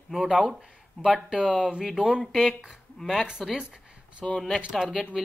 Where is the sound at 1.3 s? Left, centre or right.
Centre.